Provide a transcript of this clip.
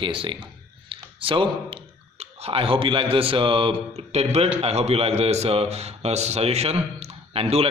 Casing. So I hope you like this tidbit. I hope you like this suggestion, and do let